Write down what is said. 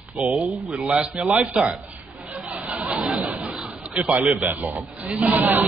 Oh, it'll last me a lifetime. If I live that long. That isn't what I